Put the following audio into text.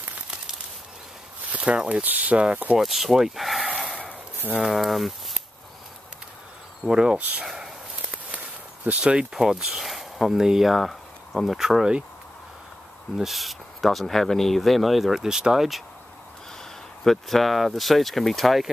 Apparently it's quite sweet. What else? The seed pods on the tree, and this doesn't have any of them either at this stage. But the seeds can be taken.